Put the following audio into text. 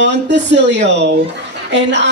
Montecillo. And